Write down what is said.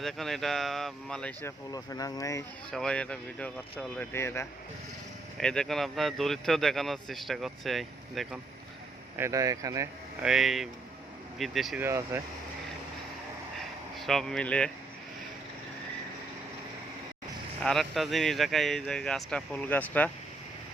দেখুন এটা মালয়েশিয়া ফুল পেনাং, সবাই এটা ভিডিও করছে অলরেডি। এটা এই দেখুন আপনার দূরত্বেও দেখানোর চেষ্টা করছে। এই দেখুন এটা এখানে এই বিদেশিরা আছে সব মিলে। আর একটা জিনিস দেখাই, এই যে গাছটা, ফুল গাছটা।